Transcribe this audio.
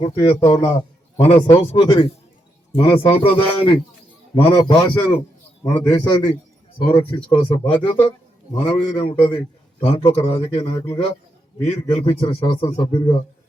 గుర్తు చేస్తా ఉన్నా, మన సంస్కృతిని, మన సాంప్రదాయాన్ని, మన భాషను, మన దేశాన్ని సంరక్షించుకోవాల్సిన బాధ్యత మన మీదనే ఉంటుంది. దాంట్లో ఒక రాజకీయ నాయకులుగా మీరు గెలిపించిన శాసనసభ్యులుగా.